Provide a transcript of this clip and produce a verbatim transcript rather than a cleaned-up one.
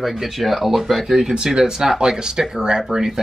If I can get you a look back here, you can see that it's not like a sticker wrap or anything.